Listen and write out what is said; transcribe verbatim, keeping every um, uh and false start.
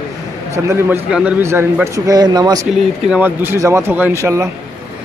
चंदली मस्जिद के अंदर भी ज़ायरीन बैठ चुके हैं नमाज़ के लिए। ईद की नमाज़ दूसरी जमात होगा इंशाअल्लाह।